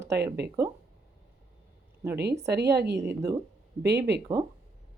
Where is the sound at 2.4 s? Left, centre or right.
Right.